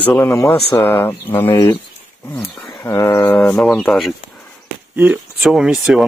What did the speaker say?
Зелена маса на неї навантажить. І в цьому місці вона.